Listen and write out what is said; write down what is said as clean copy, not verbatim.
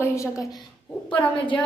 કહી શકાય. ઉપર અમે જ્યાં.